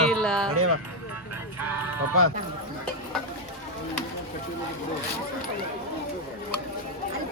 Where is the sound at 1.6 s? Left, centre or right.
Centre.